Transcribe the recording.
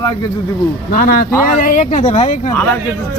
আড়াই কেজি দিব। না না, তুই এক না দে ভাই, এক না দে। আড়াই কেজি।